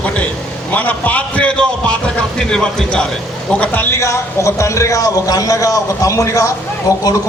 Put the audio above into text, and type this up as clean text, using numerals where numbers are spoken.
ఒకటి, మన పాత్ర ఏదో ఆ పాత్ర కరెక్ట్ నిర్వర్తించాలి. ఒక తల్లిగా, ఒక తండ్రిగా, ఒక అన్నగా, ఒక తమ్మునిగా, ఒక కొడుకు.